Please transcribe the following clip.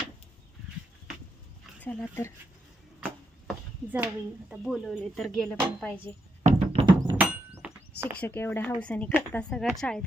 चला तर जाऊया आता, बोलवले तर गेलं पण पाहिजे. शिक्षक एवढ्या हौसाने करतात सगळ्या शाळेत.